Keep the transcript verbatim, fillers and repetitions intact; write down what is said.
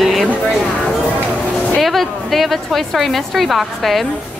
They have a they have a Toy Story mystery box, babe.